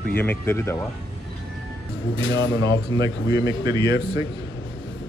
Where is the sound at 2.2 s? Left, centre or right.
Left.